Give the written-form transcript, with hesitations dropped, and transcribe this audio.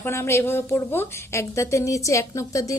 এখন আমরা এভাবে পড়বো, এক দাঁতের নিচে এক নোক্তা।